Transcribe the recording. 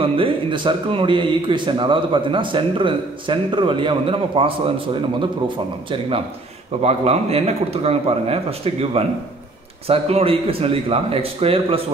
வந்து இந்த சர்க்கிளினுடைய ஈக்குவேஷன், அதாவது பார்த்தீங்கன்னா சென்டர் வழியாக வந்து நம்ம பாஸ் ஆகுதுன்னு சொல்லி நம்ம வந்து ப்ரூஃப் பண்ணணும். சரிங்களா? இப்போ பார்க்கலாம் என்ன கொடுத்துருக்காங்க பாருங்கள். ஃபஸ்ட்டு கிவன் சர்க்கிளோட ஈக்குவேஷன் எழுதிக்கலாம். X square plus.